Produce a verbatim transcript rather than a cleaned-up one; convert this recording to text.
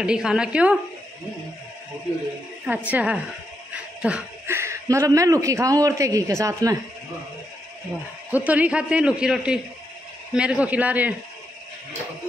कढ़ी खाना क्यों? अच्छा, तो मतलब मैं लुकी खाऊं और ते घी के साथ में। वाह, खुद तो नहीं खाते हैं लुकी रोटी, मेरे को खिला रहे हैं।